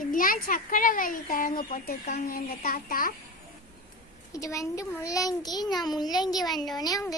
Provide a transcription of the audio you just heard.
இதெல்லாம் சக்கரவள்ளி கிழங்கு போட்டிருக்காங்க எங்கள் தாத்தா. இது வந்து முள்ளங்கி. நான் முள்ளங்கி வந்தோடனே உங்க.